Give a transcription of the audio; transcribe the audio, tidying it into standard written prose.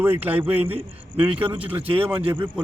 ఇట్లా అయిపోయింది, మేము ఇక్కడ నుంచి ఇట్లా చేయమని చెప్పి.